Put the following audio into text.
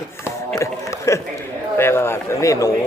แต่ว่านี่หนู